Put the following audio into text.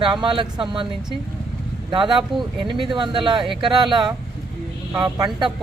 గ్రామాలకు సంబంధించి దాదాపు 800 ఎకరాల పంట.